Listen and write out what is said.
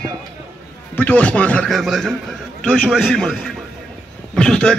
بہٕ تہِ اوسُس پانہٕ سرکٲرۍ مُلٲزِم، تُہۍ چھِو أسی منٛز۔ بہٕ چھُس۔